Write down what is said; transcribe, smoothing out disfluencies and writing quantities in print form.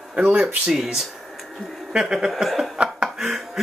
Ellipses.